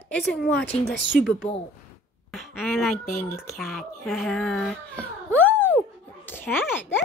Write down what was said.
Isn't watching the Super Bowl. I like being a cat. Woo! Cat?